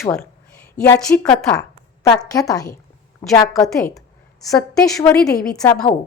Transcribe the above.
याची कथा प्रख्यात आहे, ज्या कथेत सत्येश्वरी देवीचा भाऊ.